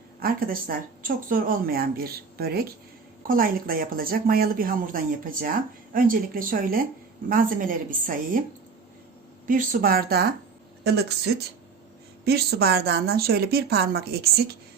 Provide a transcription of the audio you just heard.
Arkadaşlar, çok zor olmayan bir börek. Kolaylıkla yapılacak mayalı bir hamurdan yapacağım. Öncelikle şöyle malzemeleri bir sayayım. 1 su bardağı ılık süt, 1 su bardağından şöyle bir parmak eksik.